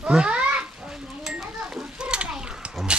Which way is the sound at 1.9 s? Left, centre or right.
Right.